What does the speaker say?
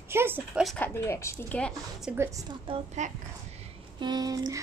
Here's the first card that you actually get. It's a good starter pack. And